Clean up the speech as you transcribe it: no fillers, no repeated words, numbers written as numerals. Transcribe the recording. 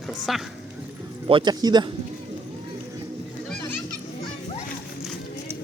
Краса. Потяг їде.